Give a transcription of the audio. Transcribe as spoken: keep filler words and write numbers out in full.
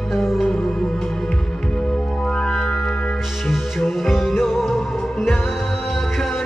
瞳の中。